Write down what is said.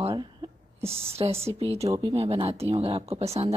और इस रेसिपी जो भी मैं बनाती हूँ, अगर आपको पसंद।